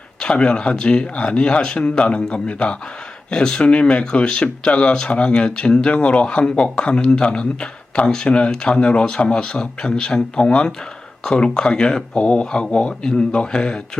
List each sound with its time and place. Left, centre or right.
0.2 s speech: centre